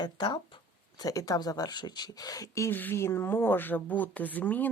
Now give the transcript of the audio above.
Етап, це етап завершуючий, і він може бути змінений.